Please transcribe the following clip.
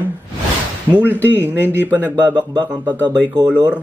Multi na hindi pa nagbabakbak ang pagka-bicolor.